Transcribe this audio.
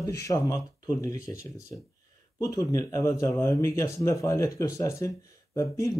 Bir şahmat turniri keçirilsin. Bu turnir əvvəlcə rayon miqyasında fəaliyyət göstərsin və bir